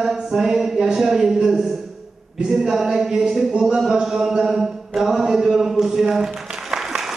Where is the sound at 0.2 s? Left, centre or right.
Centre.